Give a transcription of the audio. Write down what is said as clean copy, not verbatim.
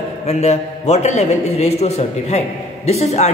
when the water level is raised to a certain height. This is our